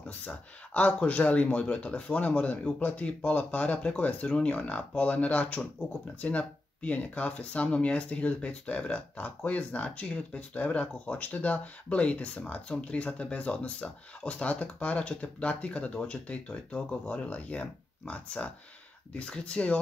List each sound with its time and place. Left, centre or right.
0.2 s speech: left